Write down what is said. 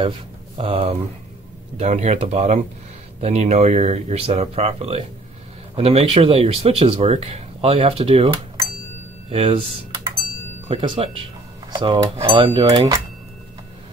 Down here at the bottom, then you know you're set up properly. And to make sure that your switches work, all you have to do is click a switch. So all I'm doing